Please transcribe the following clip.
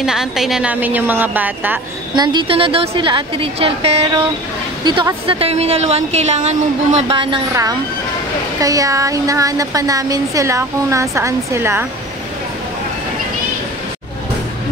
Inaantay na namin yung mga bata. Nandito na daw sila, Ate Richel, pero dito kasi sa Terminal 1, kailangan mong bumaba ng ramp. Kaya hinahanap pa namin sila kung nasaan sila.